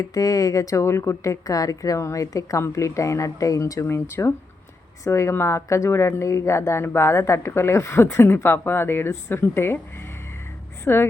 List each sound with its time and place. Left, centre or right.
0.0 s speech: left
10.8 s a woman's voice: left